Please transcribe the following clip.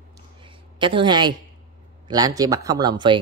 Cái thứ hai là anh chị bật không làm phiền.